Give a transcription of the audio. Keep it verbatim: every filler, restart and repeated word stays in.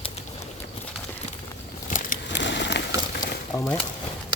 เอาไหม